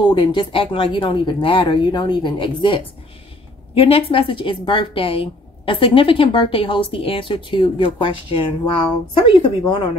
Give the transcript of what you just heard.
And just acting like you don't even matter. You don't even exist. Your next message is birthday. A significant birthday holds the answer to your question. Wow. Some of you could be born on